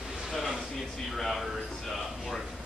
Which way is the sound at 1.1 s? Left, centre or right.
Centre.